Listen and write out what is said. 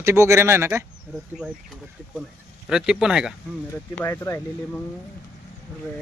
रतीब वगैरे नाही ना काय? रतीब आहेत, रतीब पण आहे. रतीब पण आहे का? रतीब आहेत राहिलेले मग.